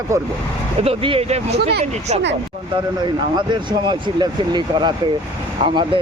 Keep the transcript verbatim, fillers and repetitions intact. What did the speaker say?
করবো যদি এটা মসজিদে ডিস্টার্ব করে। ধরেন ওই নামাজের সময় চিল্লাচিল্লি করাতে আমাদের।